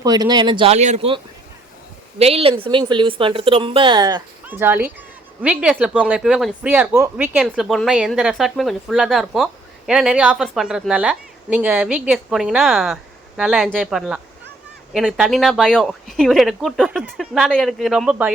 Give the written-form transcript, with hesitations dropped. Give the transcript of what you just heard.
போயிடுங்க, ஏன்னா ஜாலியாக இருக்கும். வெயிலில் இந்த swimming pool use பண்ணுறது ரொம்ப ஜாலி. வீக் டேஸில் போங்க, எப்பயுமே கொஞ்சம் ஃப்ரீயாக இருக்கும். வீக்கெண்ட்ஸில் போகணும்னா எந்த ரெசார்ட்டுமே கொஞ்சம் ஃபுல்லாக தான் இருக்கும். ஏன்னா நிறைய ஆஃபர்ஸ் பண்ணுறதுனால நீங்கள் வீக் டேஸ் போனீங்கன்னா நல்லா என்ஜாய் பண்ணலாம். எனக்கு தண்ணினா பயம். இவர் எனக்கு கூப்பிட்டு வரதுனால எனக்கு ரொம்ப பயம்.